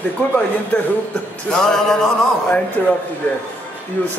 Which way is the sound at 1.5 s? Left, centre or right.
Centre.